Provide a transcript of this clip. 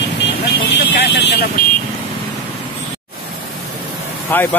Hi.